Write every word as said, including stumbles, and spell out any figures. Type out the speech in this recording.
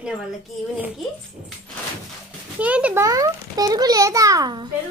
వాళ్ళకి ఈవినింగ్కి. ఏంటి బా, పెరుగు లేదా? పెరుగు.